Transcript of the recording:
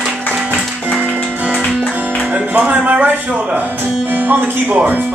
And behind my right shoulder, on the keyboards,